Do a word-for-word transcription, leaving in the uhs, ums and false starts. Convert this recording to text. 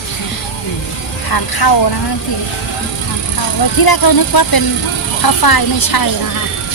ทางเข้านะคะที่ ทางเข้าที่แรกเรานึกว่าเป็นผ้าฝ้ายไม่ใช่นะคะ